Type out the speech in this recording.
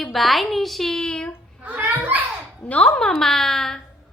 Bye Nishiv. No mama.